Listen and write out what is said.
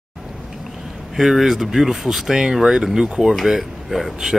Here is the beautiful Stingray, the new Corvette.